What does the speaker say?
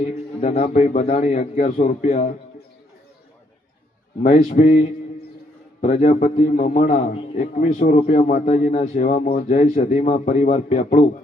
ધનાભાઈ બદાણી 1100 રૂપિયા. મહેશભાઈ પ્રજાપતિ મમણા 2100 રૂપિયા માતાજીના સેવામાં. જય સધીમા પરિવાર પેપળું.